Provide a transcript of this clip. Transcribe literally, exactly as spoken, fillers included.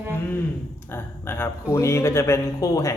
อืม อ่ะนะครับ คู่นี้ก็จะเป็นคู่แห่ง